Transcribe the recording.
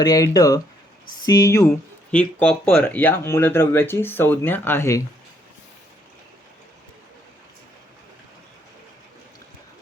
पर्याय ड, Cu ही copper या मूलद्रव्याची संज्ञा आहे.